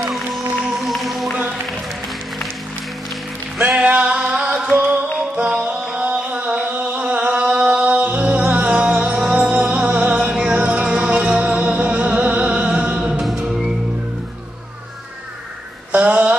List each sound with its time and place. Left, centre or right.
0.7 s music: centre
3.6 s music: centre
13.2 s music: centre
15.9 s a sound: right